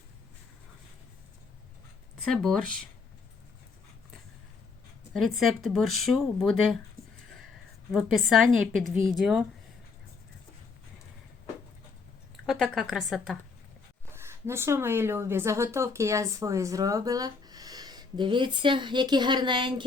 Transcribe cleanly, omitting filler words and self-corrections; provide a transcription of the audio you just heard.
Це борщ. Рецепт борщу буде в описанні під відео. Отака красота. Ну що, мої любі, заготовки я свої зробила. Дивіться, які гарненькі.